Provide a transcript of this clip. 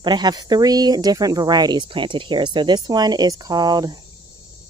But I have three different varieties planted here. So this one is called